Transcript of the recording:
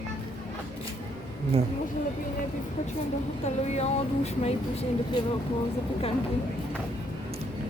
No. Może lepiej najpierw chodźmy do hotelu i ją odłóżmy i później dopiero po zapiekanki.